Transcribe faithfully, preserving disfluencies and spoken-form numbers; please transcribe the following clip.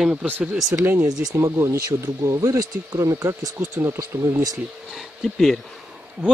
Время просверления здесь не могло ничего другого вырасти, кроме как искусственно то, что мы внесли. Теперь.